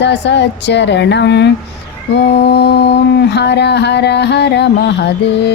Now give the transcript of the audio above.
సచ్చరణం. ఓం హర హర హర Mahadeva.